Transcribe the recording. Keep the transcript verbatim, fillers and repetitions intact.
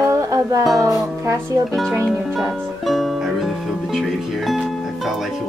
About Cassio betraying your trust? I really feel betrayed here. I felt like he